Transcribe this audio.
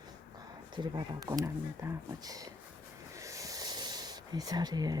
간절히 바라곤 합니다. 아버지. 이 자리에.